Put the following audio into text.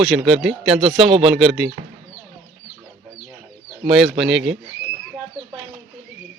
पोषण करते, त्यांचं संगोपन करते. महेश पण एक आहे.